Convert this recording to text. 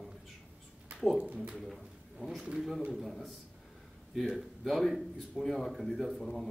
Su potpuno irelevantni. Ono što mi gledamo danas je da li ispunjava kandidat formalno.